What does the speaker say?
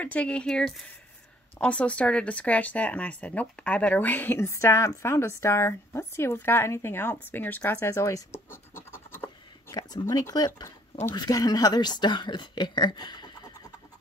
Ticket here. Also started to scratch that, and I said, nope, I better wait and stop. Found a star. Let's see if we've got anything else. Fingers crossed as always. Got some money clip. Oh, we've got another star there.